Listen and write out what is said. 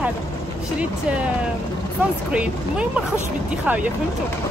هذا شريت sunscreen. المهم ما نخرجش بيدي خاوية، فهمتوا؟